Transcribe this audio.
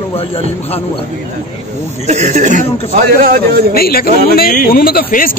हुआ या अलीम खान हुआ, वो ये उनके साथ। नहीं, लेकिन उन्होंने तो फेस।